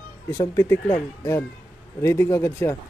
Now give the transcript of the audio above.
Isang pitik lang. Ayan. Reading agad siya.